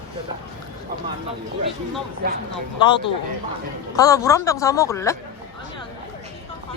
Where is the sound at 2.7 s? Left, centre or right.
Centre.